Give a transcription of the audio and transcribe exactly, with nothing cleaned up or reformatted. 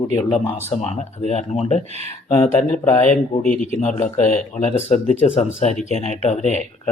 കൂടിയുള്ള മാസമാണ്. അത് കാരണം കൊണ്ട് തന്നിൽ പ്രായം കൂടിയിരിക്കുന്നവരോടൊക്കെ വളരെ ശ്രദ്ധിച്ച് സംസാരിക്കാനായിട്ട് അവരെ.